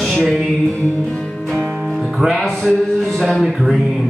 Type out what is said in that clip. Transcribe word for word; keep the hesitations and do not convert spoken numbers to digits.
Shade, the grasses and the green.